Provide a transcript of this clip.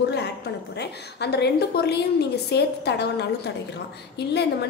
பொருளை ஆட் பண்ண போகிறேன். அந்த ரெண்டு பொருளையும் நீங்கள் சேர்த்து தடவைனாலும் தடவிக்கலாம், இல்லை இந்த மாதிரி.